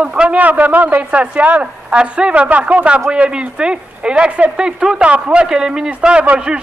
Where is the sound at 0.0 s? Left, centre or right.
Centre.